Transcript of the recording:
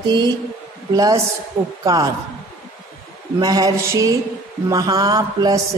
Plus उकार। महर्षि महा plus.